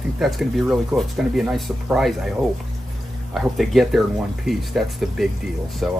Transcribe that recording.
I think that's going to be really cool. It's going to be a nice surprise, I hope. I hope they get there in one piece. That's the big deal. So.